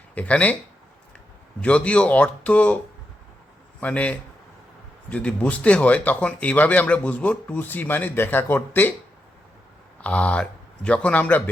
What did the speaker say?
এখানে যদিও অর্থ মানে যদি বুঝতে হয়, তখন এইভাবে আমরা বুঝবো, টু সি মানে দেখা করতে। আর যখন আমরা